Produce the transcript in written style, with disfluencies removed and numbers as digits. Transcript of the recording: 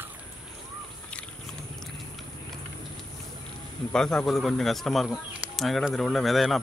பழம் சாப்பிட்றது கொஞ்சம் கஷ்டமாக இருக்கும். நான் கேட்டால் அதில் உள்ள விதையெல்லாம்.